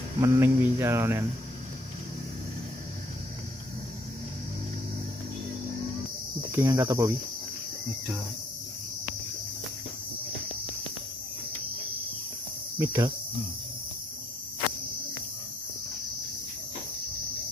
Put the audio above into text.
Mening wi calonan. Iki ngangkat apa wi? Mida. Mida?